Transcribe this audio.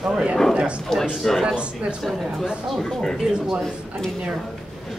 Yeah, that's where the house Oh, cool. is, was, I mean, they're.